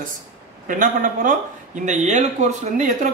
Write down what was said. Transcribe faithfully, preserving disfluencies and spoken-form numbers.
இப்போ என்ன பண்ண போகிறோம்? இந்த ஏழு கோர்ஸ்லேருந்து எத்தனை